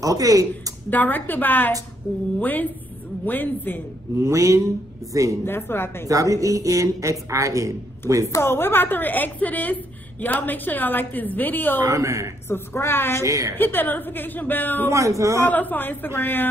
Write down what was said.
Okay. Directed by Wenxin. Wenxin. That's what I think. Wenxin. Wenxin. So we're about to react to this. Y'all make sure y'all like this video. Comment. Subscribe. Share. Hit that notification bell. One time. Follow us on Instagram.